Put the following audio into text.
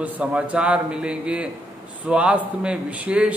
समाचार मिलेंगे। स्वास्थ्य में विशेष।